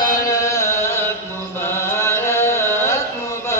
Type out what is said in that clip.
मुबारक।